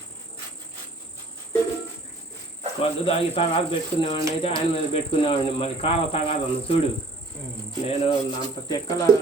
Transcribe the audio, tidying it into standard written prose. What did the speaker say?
కళ్ళు తాగి తగాదు పెట్టుకునేవాడిని అయితే ఆయన మీద పెట్టుకునేవాడిని. మరి కాల తగాదు ఉంది చూడు. నేను అంత తిక్కల.